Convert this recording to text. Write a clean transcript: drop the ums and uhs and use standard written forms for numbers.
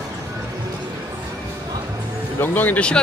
명동인데 시간.